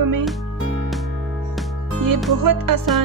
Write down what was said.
में। ये बहुत आसान।